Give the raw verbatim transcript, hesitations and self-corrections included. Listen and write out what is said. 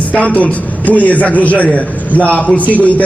Stamtąd płynie zagrożenie dla polskiego interesu.